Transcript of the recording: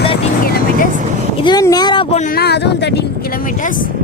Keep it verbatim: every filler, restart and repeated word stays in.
Thirteen kilometres. இதுவே நேராக போகணுன்னா அதுவும் தேர்ட்டீன் கிலோமீட்டர்ஸ்.